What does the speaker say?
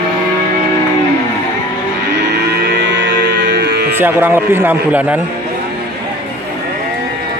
Usia kurang lebih 6 bulanan.